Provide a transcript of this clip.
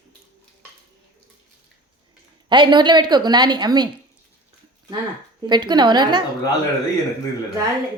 అయ్యి నోట్లో పెట్టుకోకు నాని అమ్మి. నాన్న. పెట్టుకున్నావు నోట్లో? అప్పుడు రాలేడు ఈయన కిందకి. రాలే.